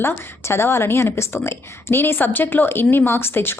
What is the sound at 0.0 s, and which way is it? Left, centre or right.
A woman's voice, left.